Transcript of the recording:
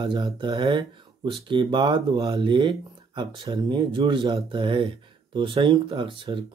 जाता है, उसके बाद वाले अक्षर में जुड़ जाता है। तो संयुक्त अक्षर।